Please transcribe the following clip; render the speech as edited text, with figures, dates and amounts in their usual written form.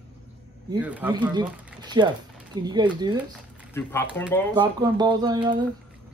You can do, chef, can you guys do this? Do popcorn balls? Popcorn balls on this?